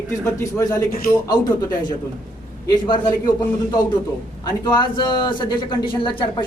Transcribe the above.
31-32 वय झाले की तो आउट होतो त्या ह्याच्यातून. एज बार झाले की ओपनमधून तो आउट होतो आणि तो आज सध्याच्या कंडिशनला 400-500.